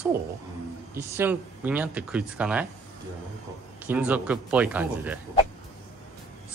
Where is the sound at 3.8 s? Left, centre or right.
Centre.